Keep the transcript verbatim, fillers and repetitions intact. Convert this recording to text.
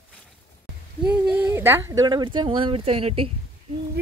ഇതാ ഇതുകൂടെ പിടിച്ചോ, മൂന്നും പിടിച്ചോ മിനുട്ടി.